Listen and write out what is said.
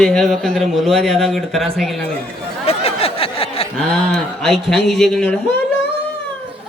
ಹೇಳ್ಬೇಕಂದ್ರೆ ಮುಲ್ವಾದಿ ಆದಾಗ ಇಟ್ಟು ತ್ರಾಸಾಗಿಲ್ಲ ನನಗೆ. ಆಯ್ಕೆ ಹೆಂಗೆ ಈಜೆಗಳು ನೋಡ. ಹಲೋ.